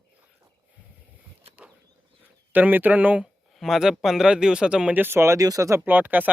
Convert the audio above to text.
तर मित्रांनो, माझा 15 दिवसाचा म्हणजे 16 दिवसाचा प्लॉट कसा.